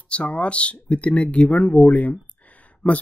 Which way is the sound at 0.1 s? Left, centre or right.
Left.